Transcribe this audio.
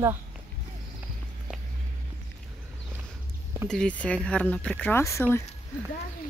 Да. Дивіться, як гарно прикрасили.